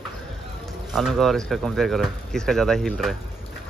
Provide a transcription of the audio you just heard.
अनु का और इसका कंपेयर करो, किसका ज़्यादा हिल रहा है।